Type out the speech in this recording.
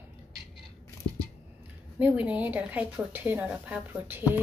မ့ၢ်ဝံၤန့ၣ် တၢ်တခါအံၤ protein နီၤ, ဒီးဖး protein.